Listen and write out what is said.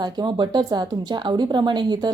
किंवा बटरचा तुमच्या आवडीप्रमाणेही. तर.